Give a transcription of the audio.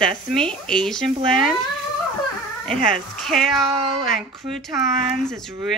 Sesame Asian blend. It has kale and croutons. It's really